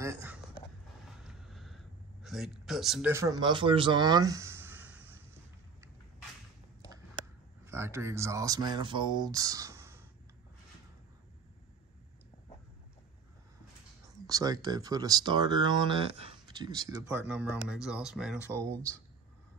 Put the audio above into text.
They put some different mufflers on. Factory exhaust manifolds. Looks like they put a starter on it, but you can see the part number on the exhaust manifolds.